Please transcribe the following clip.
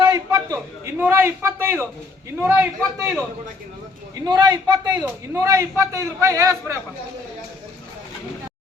20, 225, 225, 225, 225 ರೂಪಾಯಿ. ಎಸ್ ಬರಪ್ಪ.